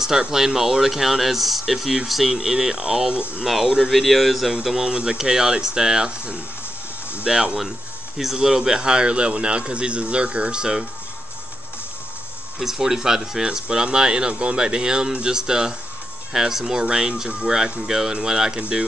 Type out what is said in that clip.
Start playing my old account, as if you've seen all my older videos of the one with the chaotic staff and that one. He's a little bit higher level now because he's a Zerker, so he's 45 defense. But I might end up going back to him just to have some more range of where I can go and what I can do.